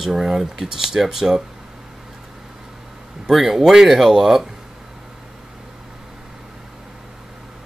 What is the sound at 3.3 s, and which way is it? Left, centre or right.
Speech, centre.